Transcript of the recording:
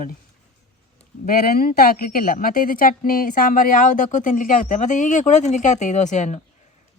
ನೋಡಿ, ಬೇರೆ ಎಂತ ಹಾಕ್ಲಿಕ್ಕಿಲ್ಲ. ಮತ್ತು ಇದು ಚಟ್ನಿ, ಸಾಂಬಾರು ಯಾವುದಕ್ಕೂ ತಿನ್ನಲಿಕ್ಕೆ ಆಗ್ತದೆ. ಮತ್ತು ಹೀಗೆ ಕೂಡ ತಿನ್ನಲಿಕ್ಕೆ ಆಗ್ತದೆ ಈ ದೋಸೆಯನ್ನು.